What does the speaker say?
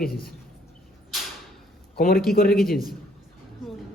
রেখেছিস? কোমরে কি করে রেখেছিস?